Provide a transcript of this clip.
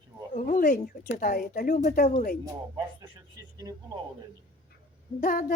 Волинь читаєте, любите Волинь. Ну, бачите, що в січні не було Волині. Да.